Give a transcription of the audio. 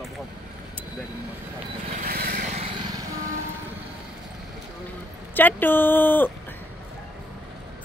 Chatu.